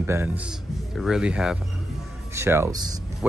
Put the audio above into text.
Bins. They really have shelves.